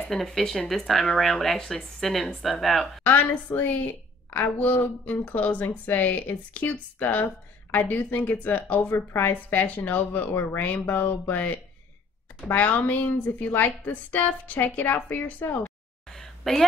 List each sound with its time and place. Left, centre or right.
0.0 s speech: centre
3.5 s speech: left
4.3 s a woman's voice: left
16.1 s a sound: centre